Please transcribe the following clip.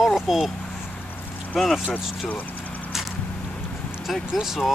Multiple benefits to it. Take this off.